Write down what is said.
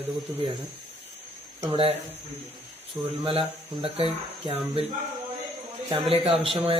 കുത്തുബിയാണ്. നമ്മുടെ ചൂരൽമല മുണ്ടക്കൈ ക്യാമ്പിലേക്ക് ആവശ്യമായ